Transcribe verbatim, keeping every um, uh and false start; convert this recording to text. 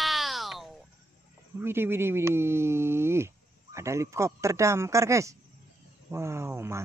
Widih, widih, widih. Ada helikopter damkar guys. Wow, mantap.